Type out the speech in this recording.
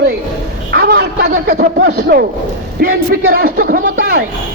আমার তাদের কাছে প্রশ্ন, বিএনপিকে রাষ্ট্র ক্ষমতায়?